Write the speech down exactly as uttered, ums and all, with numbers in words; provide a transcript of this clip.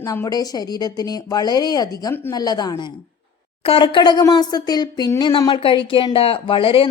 നമ്മുടെ ശരീരത്തിന് വളരെയധികം നല്ലതാണ്. കർക്കടക മാസത്തിൽ പിന്നെ നമ്മൾ കഴിക്കേണ്ട വളരെ